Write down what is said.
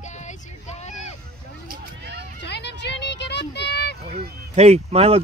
Guys, you got it. Join them, Junie, get up there. Hey, Milo.